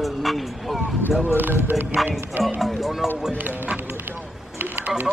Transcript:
Lean. Double up the gang talk. Don't know where they.